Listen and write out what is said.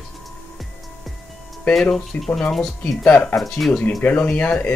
Pero si ponemos quitar archivos y limpiar la unidad,